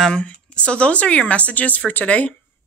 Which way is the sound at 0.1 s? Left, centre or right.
Left.